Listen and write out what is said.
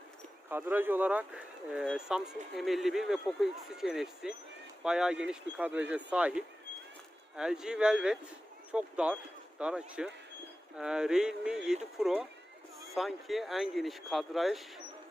Kadraj olarak Samsung M51 ve Poco X3 NFC bayağı geniş bir kadraja sahip. LG Velvet çok dar, dar açı. Realme 7 Pro sanki en geniş kadraj.